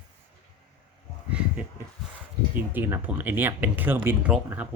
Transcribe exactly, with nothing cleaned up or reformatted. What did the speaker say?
จริงๆนะผมไอเนี้ยเป็นเครื่องบินรบนะครับ